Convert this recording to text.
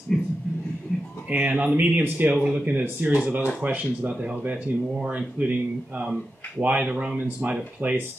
And on the medium scale, we're looking at a series of other questions about the Helvetian War, including why the Romans might have placed